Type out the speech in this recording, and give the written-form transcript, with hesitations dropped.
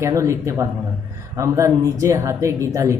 কেন লিখতে পারবো না? আমরা নিজে হাতে গীতা লিখব।